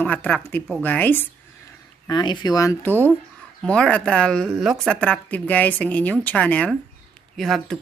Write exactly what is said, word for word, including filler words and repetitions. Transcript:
Attractive po, guys. Uh, if you want to more at uh, looks attractive, guys, ang inyong channel, you have to.